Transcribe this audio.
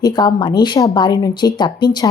ఇక మనీషా బారి నుంచి తప్పించాలి.